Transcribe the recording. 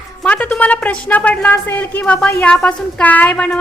मग आता तुम्हाला प्रश्न पडला असेल की बाबा यापासून काय बनवा.